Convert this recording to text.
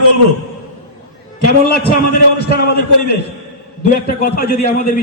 বলবো, কেমন লাগছে আমাদের অনুষ্ঠান, আমাদের পরিবেশ? দু একটা কথা যদি আমাদের।